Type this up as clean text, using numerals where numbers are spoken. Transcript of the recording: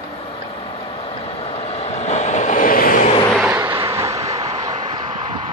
(no speech)